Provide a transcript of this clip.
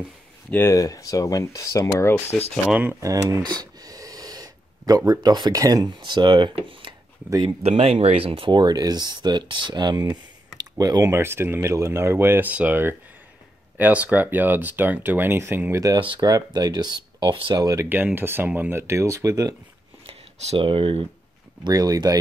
Yeah, so I went somewhere else this time and got ripped off again. So the main reason for it is that we're almost in the middle of nowhere, so our scrap yards don't do anything with our scrap. They just offsell it again to someone that deals with it. So really they